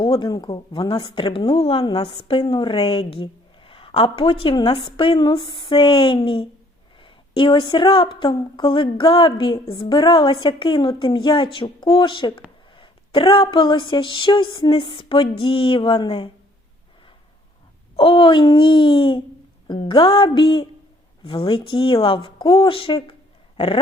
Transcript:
Сходинку вона стрибнула на спину Регі, а потім на спину Семі. І ось раптом, коли Габі збиралася кинути м'яч у кошик, трапилося щось несподіване. О, ні! Габі влетіла в кошик.